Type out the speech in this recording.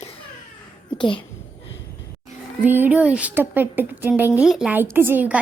Okay, video ഇഷ്ടപ്പെട്ടിട്ടുണ്ടെങ്കിൽ like ചെയ്യുക.